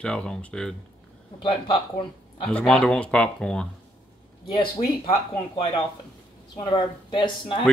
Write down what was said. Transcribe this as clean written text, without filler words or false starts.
South Olmsted. We're planting popcorn. Miss Wanda wants popcorn. Yes, we eat popcorn quite often. It's one of our best snacks.